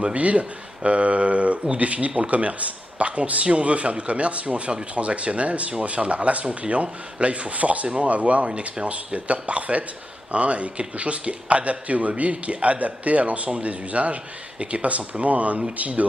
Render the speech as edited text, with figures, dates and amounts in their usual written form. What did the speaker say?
Mobile ou défini pour le commerce. Par contre, si on veut faire du commerce, si on veut faire du transactionnel, si on veut faire de la relation client, là, il faut forcément avoir une expérience utilisateur parfaite, hein, et quelque chose qui est adapté au mobile, qui est adapté à l'ensemble des usages et qui n'est pas simplement un outil de